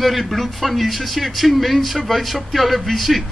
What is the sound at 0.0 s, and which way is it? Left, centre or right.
Speech, centre.